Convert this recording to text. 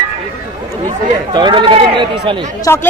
Chocolate वाली कर दूँ 30 वाली? चॉकलेट।